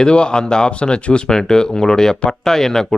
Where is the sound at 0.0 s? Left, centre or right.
Left.